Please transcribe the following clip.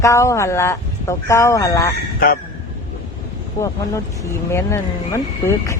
เก่าหั่นละตัวเก่าหั่นละ ครับ พวกมนุษย์ขี้เหม็นนั่นมันปึก